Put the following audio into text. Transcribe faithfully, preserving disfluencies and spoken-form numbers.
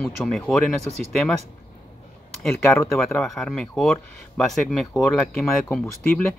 Mucho mejor en estos sistemas. El carro te va a trabajar mejor, va a ser mejor la quema de combustible.